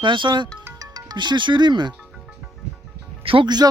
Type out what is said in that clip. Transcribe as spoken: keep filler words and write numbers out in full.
Ben sana bir şey söyleyeyim mi? Çok güzel.